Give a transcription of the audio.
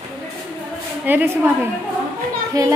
ए रे सुबह ठेला।